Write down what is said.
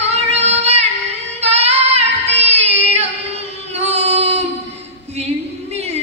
മുഴുവൻ വാഴ്ത്തിയിടുന്നു. വിണ്ണിൽ.